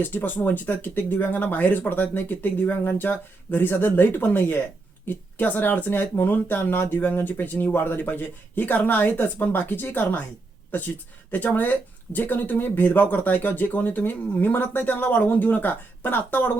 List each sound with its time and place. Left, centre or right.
0.0 s speech: left